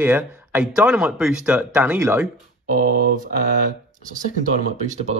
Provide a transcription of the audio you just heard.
Here, a Dynamite Booster Danilo of, it's our second Dynamite Booster, by the